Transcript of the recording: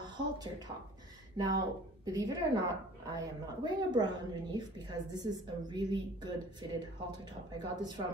Halter top. Now, believe it or not, I am not wearing a bra underneath because this is a really good fitted halter top. I got this from